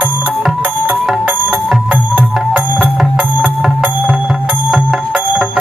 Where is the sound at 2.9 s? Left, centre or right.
Centre.